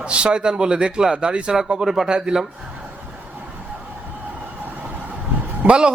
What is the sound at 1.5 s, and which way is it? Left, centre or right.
Speech, centre.